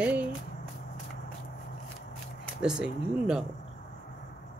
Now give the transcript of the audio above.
Hey. Listen, you know.